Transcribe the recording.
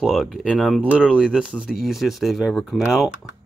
Plug. And I'm literally, this is the easiest they've ever come out.